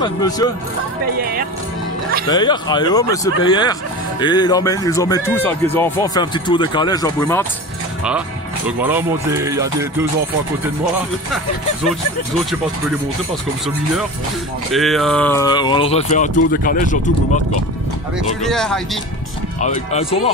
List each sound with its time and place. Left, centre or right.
0.0 s speech: centre
1.1 s speech: right
2.2 s speech: centre
8.6 s speech: centre
14.7 s speech: centre; by 17.4 s left
18.4 s speech: centre
19.6 s speech: centre